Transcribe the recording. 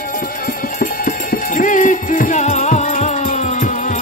Krishna.